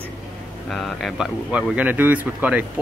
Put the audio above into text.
But what we're gonna do is we've got a